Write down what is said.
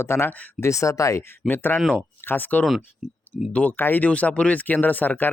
होताना दिसत आहे. मित्रांनो, खास करून काही दिवसापूर्वीच केंद्र सरकार.